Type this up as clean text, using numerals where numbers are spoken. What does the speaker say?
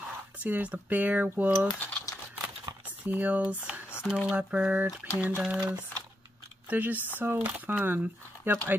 See, there's the bear, wolf, seals, snow leopard, pandas. They're just so fun. Yep, I